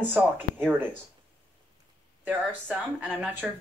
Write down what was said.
Psaki, here it is. There are some, and I'm not sure if